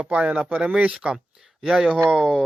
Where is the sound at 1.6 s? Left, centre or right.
Centre.